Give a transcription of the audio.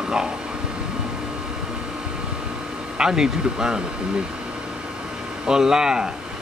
God. I need you to find her for me. Alive.